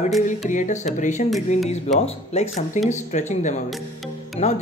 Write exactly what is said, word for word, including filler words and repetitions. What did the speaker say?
Gravity will create a separation between these blocks, like something is stretching them away. Now